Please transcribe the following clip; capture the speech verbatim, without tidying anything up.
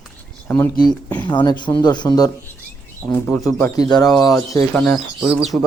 এমনকি অনেক সুন্দর সুন্দর পশু পাখি যারাও আছে এখানে। পশু।